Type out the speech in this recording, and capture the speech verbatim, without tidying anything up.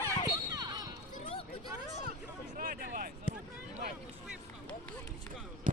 Играй давай, за руку. Снимай.